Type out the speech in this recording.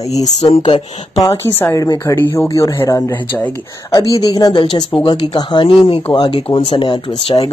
ये सुनकर पाखी साइड में खड़ी होगी और हैरान रह जाएगी। अब ये देखना दिलचस्प होगा कि कहानी में को आगे कौन सा नया ट्विस्ट आएगा।